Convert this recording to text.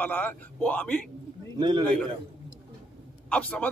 वाला है वो हम ही नहीं लड़ेंगे। अब।